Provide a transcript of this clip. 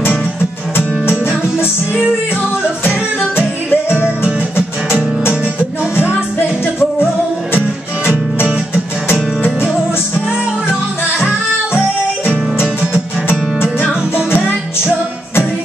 And I'm a serial offender, baby, with no prospect of parole. And you're a squirrel on the highway, and I'm a Mack truck.